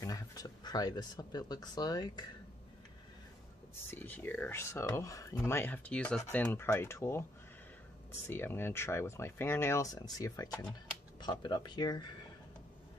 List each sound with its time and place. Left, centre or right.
0.0 s speech: centre
3.9 s speech: centre
8.3 s speech: centre